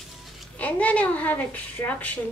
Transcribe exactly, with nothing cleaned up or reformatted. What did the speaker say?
And then it'll have instructions.